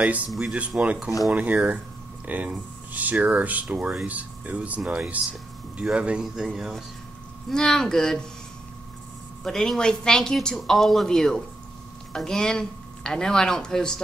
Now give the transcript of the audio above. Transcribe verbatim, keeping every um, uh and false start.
Nice. We just want to come on here and share our stories. It was nice. Do you have anything else? No, I'm good. But anyway, thank you to all of you. Again, I know I don't post.